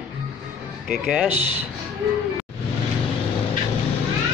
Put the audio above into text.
Oke guys.